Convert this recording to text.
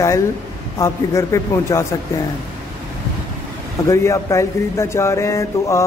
Tile आपके घर पे पहुंचा सकते हैं। अगर ये आप टाइल ख़रीदना चाह रहे हैं तो।